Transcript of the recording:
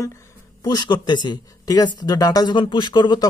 Push করতেছি, ঠিক আছে? তো ডাটা যখন পুশ করব।